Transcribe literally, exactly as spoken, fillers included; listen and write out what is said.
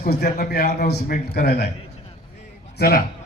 कुस्त्यांना मी announcement करायला आहे. चला.